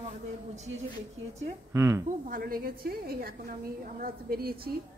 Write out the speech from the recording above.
আমাদের বুঝিয়েছে, দেখিয়েছে, খুব ভালো লেগেছে। এই এখন আমরা বেরিয়েছি।